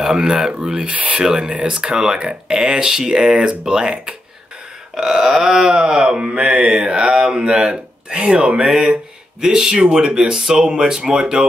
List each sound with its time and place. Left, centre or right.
0.0 s mantra: centre
0.8 s speech: right
1.2 s mantra: centre
8.6 s speech: centre
9.4 s mantra: centre